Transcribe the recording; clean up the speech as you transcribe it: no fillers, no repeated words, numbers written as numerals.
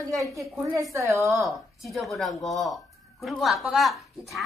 이렇게 골랬어요. 지저분한 거. 그리고 아빠가.